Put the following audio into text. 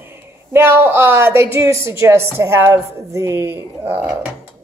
Now, they do suggest to have the